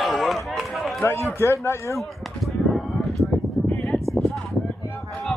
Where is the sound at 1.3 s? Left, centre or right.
Left.